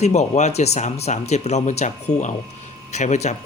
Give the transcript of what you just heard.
ที่บอกว่า 73 37ไปลองไปจับคู่เอา ใครไปจับ